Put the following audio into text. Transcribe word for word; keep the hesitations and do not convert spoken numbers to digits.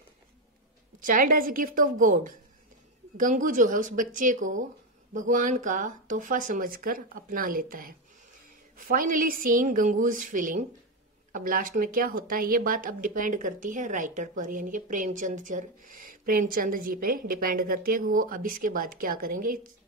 Child as a gift of God. Gangu जो है उस बच्चे को भगवान का तोहफा समझकर अपना लेता है। Finally seeing Gangu's feeling, अब लास्ट में क्या होता है ये बात अब डिपेंड करती है राइटर पर, यानी कि प्रेमचंद चर प्रेमचंद जी पे डिपेंड करती है कि वो अब इसके बाद क्या करेंगे।